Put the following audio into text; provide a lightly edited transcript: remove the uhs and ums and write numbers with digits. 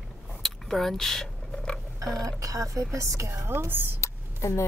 Brunch. Cafe Pascal's. And then.